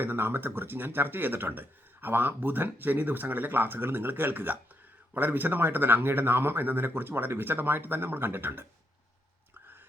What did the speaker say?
എന്ന നാമത്തെക്കുറിച്ച് ഞാൻ ചർച്ച ചെയ്തിട്ടുണ്ട്. അവ ബുധൻ ശനി ദിവസങ്ങളിലെ ക്ലാസ്സുകൾ നിങ്ങൾ കേൾക്കുക. വളരെ വിശദമായിട്ട് തന്നെ അങ്ങയുടെ നാമം എന്നതിനെക്കുറിച്ച് വളരെ വിശദമായിട്ട് തന്നെ നമ്മൾ കണ്ടിട്ടുണ്ട്.